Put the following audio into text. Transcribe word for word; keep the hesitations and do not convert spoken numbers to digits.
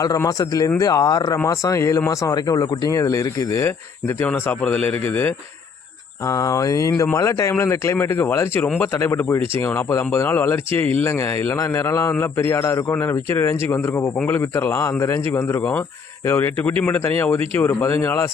நாலரை மாதத்துலேருந்து ஆறரை மாதம் ஏழு மாதம் வரைக்கும் உள்ள குட்டிங்க இதில் இருக்குது. இந்த தீவனம் சாப்பிட்றதுல இருக்குது. இந்த மழை டைமில் இந்த கிளைமேட்டுக்கு வளர்ச்சி ரொம்ப தடைப்பட்டு போயிடுச்சுங்க. நாற்பது ஐம்பது நாள் வளர்ச்சியே இல்லைங்க. இல்லைன்னா நேரம்லாம் நல்லா பெரிய ஆடாக இருக்கும், நேரம் விற்கிற ரேஞ்சுக்கு வந்திருக்கும். இப்போ பொங்கலுக்கு விற்றுறலாம், அந்த ரேஞ்சுக்கு வந்திருக்கும். இதில் ஒரு எட்டு குட்டி மட்டும் தனியாக ஒதுக்கி ஒரு பதினஞ்சு நாளாக.